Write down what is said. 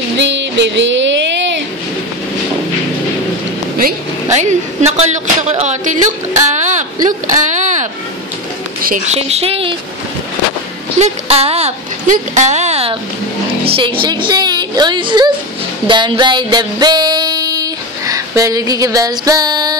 Baby, baby. Uy, ay, nakalook siya kay ate. Look up! Look up! Shake, shake, shake. Look up! Look up! Shake, shake, shake. Oh, sus! Down by the bay. Where the bells.